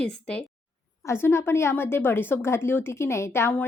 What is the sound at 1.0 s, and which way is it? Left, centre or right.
A woman's voice, left.